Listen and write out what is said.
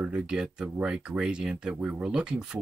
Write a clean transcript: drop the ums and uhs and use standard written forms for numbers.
To get the right gradient that we were looking for.